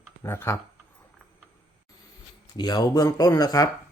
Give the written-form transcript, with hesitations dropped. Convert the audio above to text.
นะครับ เดี๋ยวเบื้องต้นนะครับ